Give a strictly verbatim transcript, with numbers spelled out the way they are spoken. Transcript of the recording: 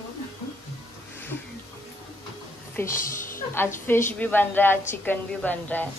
Fish, आज fish भी बन रहा है, आज चिकन भी बन रहा है।